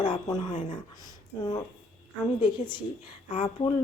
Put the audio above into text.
আপন হয় না। আমি দেখেছি আপন।